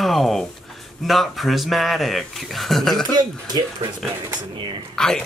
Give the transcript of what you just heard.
Wow. Not prismatic. You can't get prismatics in here.